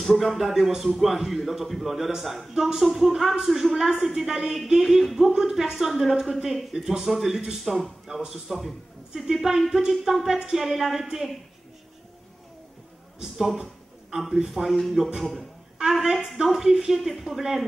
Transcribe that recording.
Program that day was to go and heal a lot of people on the other side. Donc son programme ce jour-là, c'était d'aller guérir beaucoup de personnes de l'autre côté. It was not a little storm that was to stop him. C'était pas une petite tempête qui allait l'arrêter. Stop amplifying your problem. Arrête d'amplifier tes problèmes.